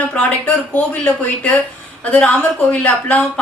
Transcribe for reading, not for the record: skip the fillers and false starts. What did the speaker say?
Product ஒரு கோவிலில் போயிட்டு, அது ராமர் கோவிலில் அப்படிலாம்.